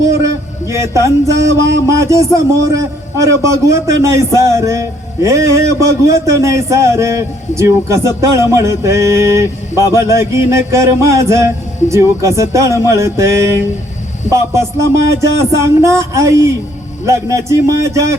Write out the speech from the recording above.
पोर येतान जावा माझे समोर, अरे बघवत नाही सार, हे हे बघवत नाही सार, जीव कस तळमळतय बाबा लगीन कर माझ, जीव कस तळमळतय. बापासला माझ्या सांग ना आई, लग्नाची माझ्या.